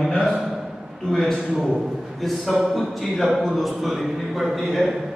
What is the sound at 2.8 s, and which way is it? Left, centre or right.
A man's voice, centre.